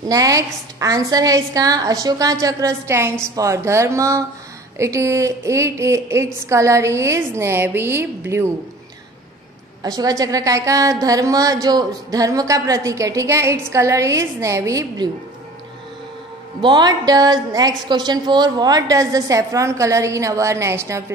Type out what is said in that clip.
Next answer है इसका, Ashoka Chakra stands for Dharma. Its colour is navy blue. Ashoka Chakra का धर्म, जो धर्म का प्रतीक है, ठीक है। Its colour is navy blue. What does, next question 4, what does the saffron colour in our national